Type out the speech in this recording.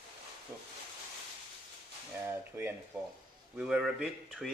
Yeah, 3 and 4. We were a bit